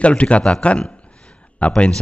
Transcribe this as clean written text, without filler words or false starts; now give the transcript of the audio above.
Kalau dikatakan apa yang